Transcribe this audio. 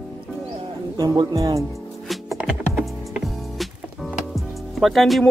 Yan, yung bolt na yan. Pagka hindi mo